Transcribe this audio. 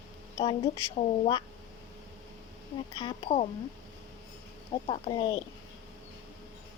ตอนยุคโชวะ นะคะผม ไปต่อกันเลย